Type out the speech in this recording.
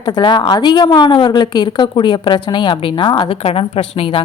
அதிகமானவர்களுக்கு இருக்கக்கூடிய பிரச்சனை அப்படின்னா அது கடன் பிரச்சனை தான்.